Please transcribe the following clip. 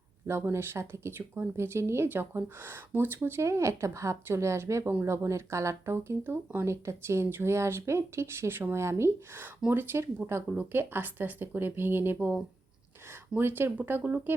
লবণের সাথে কিছুক্ষণ ভেজে নিয়ে যখন মুচমুচে একটা ভাব চলে আসবে এবং লবণের কালারটাও কিন্তু অনেকটা চেঞ্জ হয়ে আসবে, ঠিক সে সময় আমি মরিচের বোটাগুলোকে আস্তে আস্তে করে ভেঙে নেব। মরিচের বোটাগুলোকে